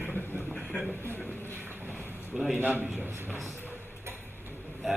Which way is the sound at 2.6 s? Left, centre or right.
Right.